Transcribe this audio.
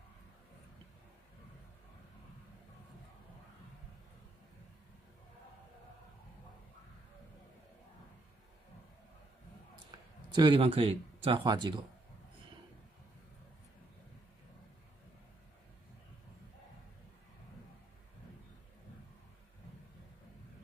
这个地方可以再画几朵。